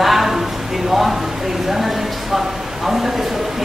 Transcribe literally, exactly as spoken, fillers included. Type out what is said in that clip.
De nós, de três anos, a gente só, a única pessoa que tem.